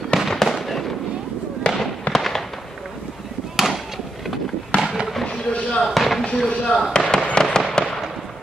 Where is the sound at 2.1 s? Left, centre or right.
Centre.